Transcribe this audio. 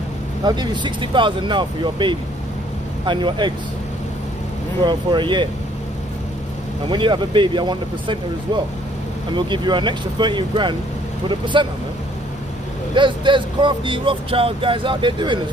I'll give you 60,000 now for your baby and your eggs for a year. And when you have a baby, I want the placenta as well. And we'll give you an extra 30 grand for the placenta, man. There's crafty Rothschild guys out there doing this.